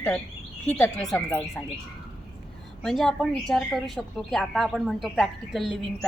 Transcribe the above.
तर ही तत्वे समजावून सांगितली. म्हणजे आपण विचार करू शकतो की आता आपण म्हणतो प्रॅक्टिकल लिव्हिंग.